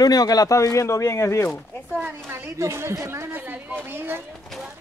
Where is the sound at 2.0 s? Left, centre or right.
Right.